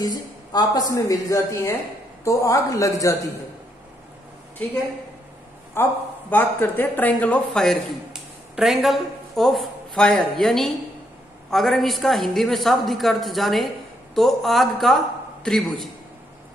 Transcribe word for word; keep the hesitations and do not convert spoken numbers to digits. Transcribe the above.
चीज आपस में मिल जाती है तो आग लग जाती है। ठीक है, अब बात करते हैं triangle of fire की। Triangle of fire यानी अगर हम इसका हिंदी में शाब्दिक अर्थ जाने तो आग का त्रिभुज।